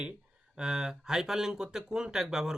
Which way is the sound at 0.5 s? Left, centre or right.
Centre.